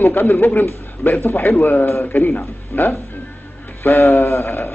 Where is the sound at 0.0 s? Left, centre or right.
Left.